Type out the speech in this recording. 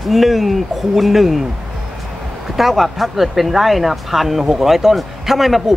1 คูณ 1เท่ากับถ้าเกิดเป็นไร่นะ1,600 ต้นทำไมมาปลูก